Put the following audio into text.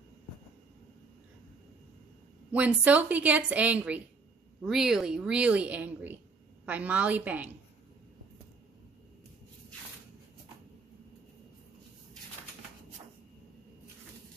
When Sophie Gets Angry, Really, Really Angry, by Molly Bang.